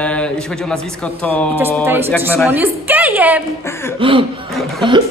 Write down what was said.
Jeśli chodzi o nazwisko, to I też pytaję się, czy Szymon jest gejem!